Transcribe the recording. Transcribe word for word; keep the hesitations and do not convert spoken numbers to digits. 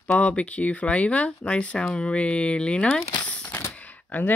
Barbecue flavour. They sound really nice. And then